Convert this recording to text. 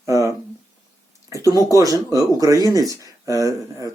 Тому кожен українець.